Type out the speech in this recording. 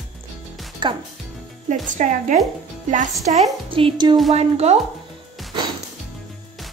Come, let's try again. Last time, 3, 2, 1, go.